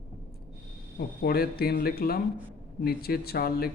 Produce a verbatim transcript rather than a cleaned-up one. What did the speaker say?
ওপরে তিন লিখলাম, নিচে চার লিখলাম।